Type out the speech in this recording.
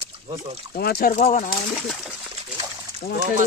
ତମା ଛେର କହ ନା। ତମା।